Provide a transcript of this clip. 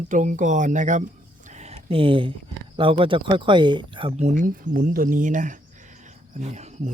ตรงก่อนนะครับ นี่เราก็จะค่อยๆหมุนหมุนตัวนี้นะ อันนี้หมุน